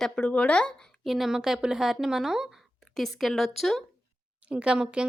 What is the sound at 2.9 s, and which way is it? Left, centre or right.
Speech, centre.